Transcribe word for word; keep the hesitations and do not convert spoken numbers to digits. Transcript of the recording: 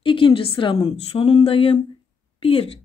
İkinci sıramın sonundayım. Bir.